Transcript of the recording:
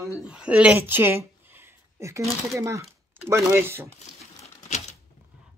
Leche. Es que no sé qué más. Bueno, eso.